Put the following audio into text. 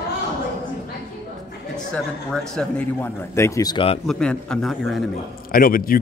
It's 7. We're at 781 right now. Thank you, Scott. Look, man, I'm not your enemy. I know, but you